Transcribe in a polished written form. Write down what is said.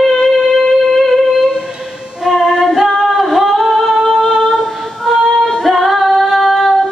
And the home of the